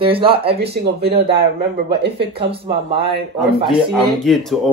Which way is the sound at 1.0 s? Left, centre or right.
Right.